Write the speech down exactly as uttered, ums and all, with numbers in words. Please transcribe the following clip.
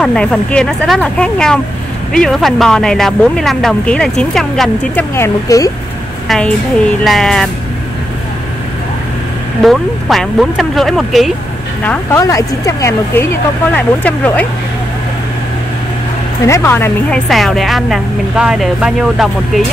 Phần này phần kia nó sẽ rất là khác nhau. Ví dụ phần bò này là bốn mươi lăm đồng ký, là chín trăm, gần chín trăm ngàn một ký. Này thì là bốn, khoảng bốn trăm rưỡi một ký. Đó, có loại chín trăm ngàn một ký nhưng cũng có loại bốn trăm rưỡi. Mình thấy bò này mình hay xào để ăn nè, mình coi để bao nhiêu đồng một ký.